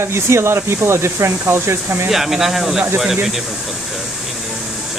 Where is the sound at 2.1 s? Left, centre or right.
Centre.